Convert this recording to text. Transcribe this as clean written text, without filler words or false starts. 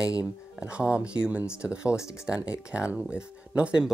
Maim and harm humans to the fullest extent it can with nothing but